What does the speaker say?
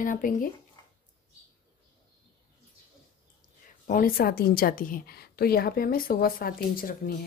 नापेंगे, 6.75 inch आती है, तो यहाँ पे हमें 7.25 इंच रखनी है।